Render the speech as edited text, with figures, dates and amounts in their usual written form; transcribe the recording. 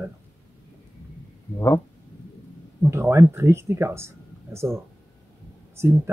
Ja. Und räumt richtig aus. Also 7.